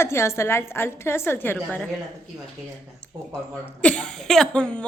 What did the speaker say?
થયા અસલ, આ અસલ થયા રૂપારા. વેલા તો કીવા કર્યા હતા. કોકર.